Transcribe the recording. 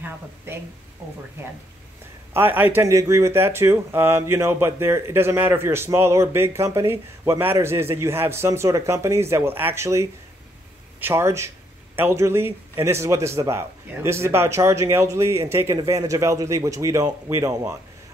Have a big overhead. I tend to agree with that too, but it doesn't matter if you're a small or big company. What matters is that you have some sort of companies that will actually charge elderly, and this is what this is about. Yeah. This is about charging elderly and taking advantage of elderly, which we don't want.